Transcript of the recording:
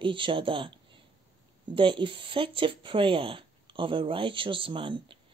Each other. The effective prayer of a righteous man.